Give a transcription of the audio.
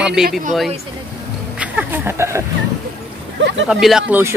Mga baby boy. Yung kabila close.